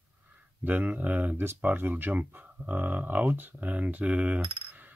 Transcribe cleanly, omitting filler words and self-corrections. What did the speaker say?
Then this part will jump out, and